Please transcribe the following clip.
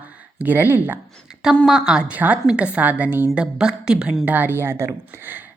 ತಮ್ಮ ಆಧ್ಯಾತ್ಮಿಕ ಸಾಧನೆಯಿಂದ ಭಕ್ತಿ ಭಂಡಾರಿಯಾದರು.